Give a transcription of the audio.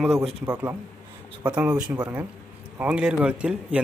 Question பார்க்கலாம். So 10வது question பாருங்கள். ஆங்கிலேயர் காலத்தில்.